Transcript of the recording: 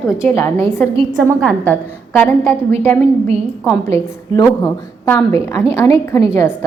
त्वचेला नैसर्गिक चमक आणतात, कारण त्यात व्हिटॅमिन बी कॉम्प्लेक्स, लोह, तांबे आणि अनेक खनिजे असतात.